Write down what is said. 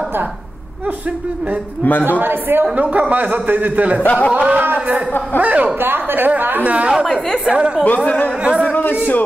Eu simplesmente Mandou. Desapareceu. Nunca mais atendi telefone. Meu, carta, nada. Não, mas esse é o ponto. Você não deixou.